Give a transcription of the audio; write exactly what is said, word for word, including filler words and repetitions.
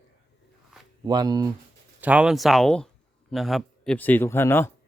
วันเช้าวันเสาร์นะครับ เอฟ ซี ทุกท่านเนาะ